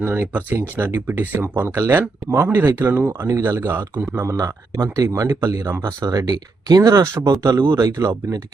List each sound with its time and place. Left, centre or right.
0.0 s a man's voice: right
3.1 s speech: right
3.4 s a man's voice: right
4.4 s speech: right
6.9 s speech: right